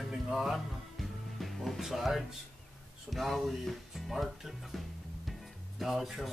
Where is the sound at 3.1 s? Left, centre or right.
Centre.